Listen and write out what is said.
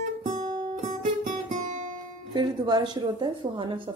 फिर दोबारा शुरू होता है सुहाना।